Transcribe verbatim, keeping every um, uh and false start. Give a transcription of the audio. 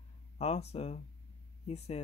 Also, he says.